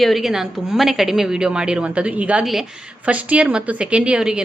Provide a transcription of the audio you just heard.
ಅವರಿಗೆ ನಾನು ತುಂಬಾ ಕಡಿಮೆ ವಿಡಿಯೋ ಮಾಡಿರುವಂಥದ್ದು. ಈಗಾಗಲೇ ಫಸ್ಟ್ ಇಯರ್ ಮತ್ತು ಸೆಕೆಂಡ್ ಇಯರ್ ಅವರಿಗೆ.